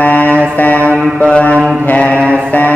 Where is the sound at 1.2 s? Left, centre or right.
Left.